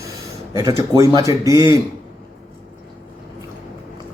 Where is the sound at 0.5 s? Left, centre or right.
Centre.